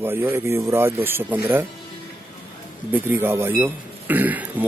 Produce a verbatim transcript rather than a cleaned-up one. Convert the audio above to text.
भाइयों एक युवराज दो सौ पंद्रह बिक्री का भाइयों।